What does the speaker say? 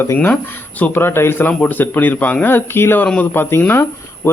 பார்த்தீங்கன்னா சூப்பராக டைல்ஸ் எல்லாம் போட்டு செட் பண்ணியிருப்பாங்க. கீழே வரும்போது பார்த்தீங்கன்னா ஒரு